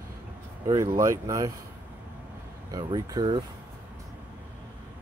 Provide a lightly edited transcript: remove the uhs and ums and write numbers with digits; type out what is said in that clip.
Very light knife. Got recurve.